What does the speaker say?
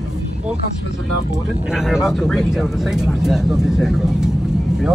All customers have now boarded, and we're about to brief you on the safety procedures of this aircraft. We